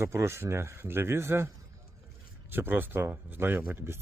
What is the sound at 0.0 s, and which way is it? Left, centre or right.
A man's voice, right.